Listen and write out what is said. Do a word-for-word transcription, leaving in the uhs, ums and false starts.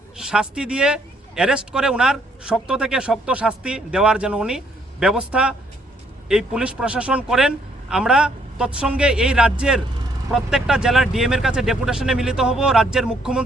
শাস্তি দিয়ে অ্যারেস্ট করে ওনার শক্ত থেকে শক্ত শাস্তি দেওয়ার যেন উনি ব্যবস্থা এই পুলিশ প্রশাসন করেন। আমরা তৎসঙ্গে এই রাজ্যের প্রত্যেকটা জেলার ডিএমের কাছে ডেপুটেশনে মিলিত হব। রাজ্যের মুখ্যমন্ত্রী।